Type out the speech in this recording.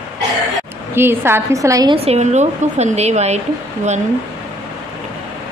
ये सातवीं सिलाई है, 7 रो 2 फंदे वाइट, 1।